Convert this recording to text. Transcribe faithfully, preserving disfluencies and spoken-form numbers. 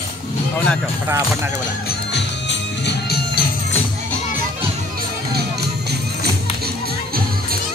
હવે નાચો, ફટાફટ નાચો બધા.